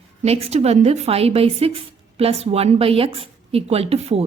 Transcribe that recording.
Next வந்து 5 by 6 plus 1 by x equal to 4.